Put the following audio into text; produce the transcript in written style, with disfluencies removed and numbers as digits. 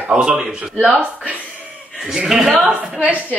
I was only interested. Last question.